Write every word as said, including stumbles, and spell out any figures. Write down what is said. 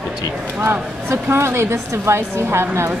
the teeth. Wow. So currently this device you have now,